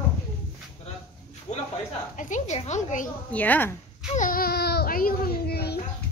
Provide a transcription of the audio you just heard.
I think they're hungry. Yeah. Hello, are you hungry?